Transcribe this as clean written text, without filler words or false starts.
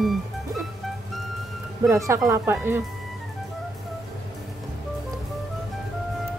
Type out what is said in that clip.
Berasa kelapanya.